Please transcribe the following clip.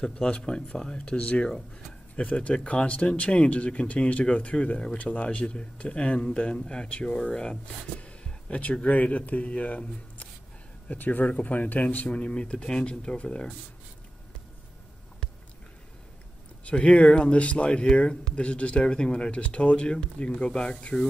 To plus 0.5 to 0. If it's a constant change as it continues to go through there, which allows you to end then at your grade at your vertical point of tangency when you meet the tangent over there. So here on this slide here, this is just everything what I just told you. You can go back through.